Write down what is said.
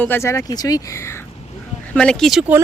নৌকা ছাড়া কিছুই মানে কিছু কোনো।